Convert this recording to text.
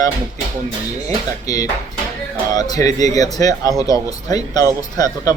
মুক্তিপণ নিয়ে তাকে ছেড়ে দিয়ে গেছে আহত অবস্থায়। তার অবস্থা এতটা